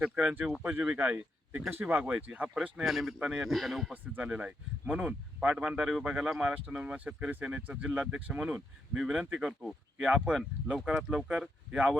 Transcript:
शेतकऱ्यांची उपजीविका आहे ती कशी भागवायची हा प्रश्न या निमित्ताने या ठिकाणी उपस्थित झालेला आहे. म्हणून पाटबंधारे विभागाला महाराष्ट्र नवनिर्माण शेतकरी सेनेचा जिल्हाध्यक्ष म्हणून मी विनंती करतो की आपण लवकरात लवकर या.